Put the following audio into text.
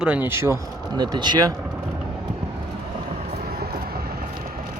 Нічого не тече.